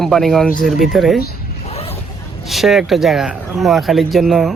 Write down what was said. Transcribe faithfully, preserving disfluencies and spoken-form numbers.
কোম্পানিগঞ্জের ভিতরে সে একটা জায়গা নোয়াখালীর জন্য।